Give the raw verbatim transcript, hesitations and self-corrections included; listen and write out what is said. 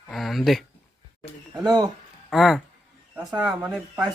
দে। Hello. হ্যাঁ। চাচা, মানে।